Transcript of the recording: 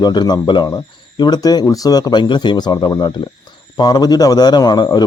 ചെയ്തുകൊണ്ടിരുന്ന അമ്പലമാണ്. ഇവിടുത്തെ ഉത്സവമൊക്കെ ഭയങ്കര ഫേമസ് ആണ് തമിഴ്നാട്ടിൽ. പാർവതിയുടെ അവതാരമാണ് ഒരു.